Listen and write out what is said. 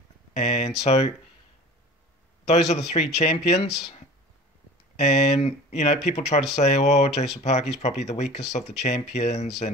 And so those are the three champions. And, you know, people try to say, oh, Jason Parki's probably the weakest of the champions.